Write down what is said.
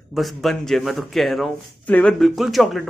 बस बन जाए, मैं तो कह रहा हूँ फ्लेवर बिल्कुल चॉकलेट।